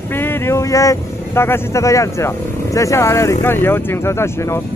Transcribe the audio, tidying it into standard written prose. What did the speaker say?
BWA，大概是这个样子了。接下来呢，你看也有警车在巡逻。